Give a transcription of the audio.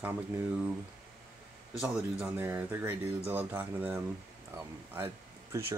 Comic Noob, just all the dudes on there. They're great dudes. I love talking to them. I'm pretty sure.